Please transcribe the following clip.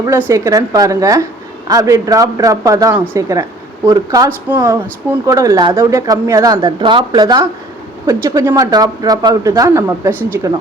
எவ்வளோ சேர்க்குறேன்னு பாருங்கள். அப்படியே ட்ராப் ட்ராப்பாக தான் சேர்க்குறேன். ஒரு கால் ஸ்பூன் கூட இல்லை, அதை விட கம்மியாக தான். அந்த ட்ராப்பில் தான் கொஞ்சம் கொஞ்சமாக ட்ராப் ட்ராப்பாக விட்டு தான் நம்ம பிசைஞ்சிக்கணும்.